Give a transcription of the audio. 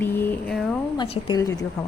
দিয়ে মাছের তেল যদিও খাবো।